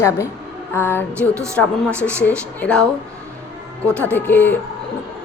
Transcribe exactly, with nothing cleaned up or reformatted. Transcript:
যাবে। আর যেহেতু শ্রাবণ মাসের শেষ, এরাও কোথা থেকে।